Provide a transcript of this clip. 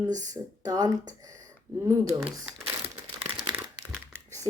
Instant Noodles. Всі.